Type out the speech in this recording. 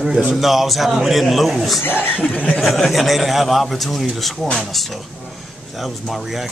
No, I was happy we didn't lose. And they didn't have an opportunity to score on us, so that was my reaction.